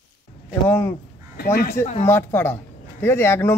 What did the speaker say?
এবং পঞ্চায়েত মাঠপাড়া, ঠিক আছে, 1 নম্বর।